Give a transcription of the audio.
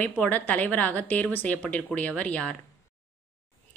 அமைப்போட தலைவராக தேர்வு செய்யப்பட்டிருக்கக்கூடியவர் யார்?